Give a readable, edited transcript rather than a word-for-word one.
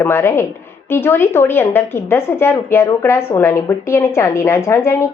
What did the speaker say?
માં રહેલ તિજોરી તોડી અંદરથી 10,000 રૂપિયા રોકડા, સોનાની બુટ્ટી અને ચાંદીના ઝાંઝરની.